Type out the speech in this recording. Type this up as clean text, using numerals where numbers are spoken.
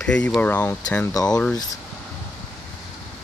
Pay you around $10.